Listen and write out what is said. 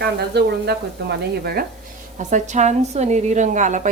कांदा जवळून दाखवतो तुम्हाला. हे बघा, असा छान सोनेरी रंग आला पाहिजे.